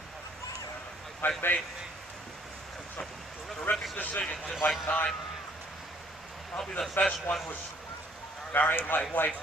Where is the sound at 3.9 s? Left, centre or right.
Left.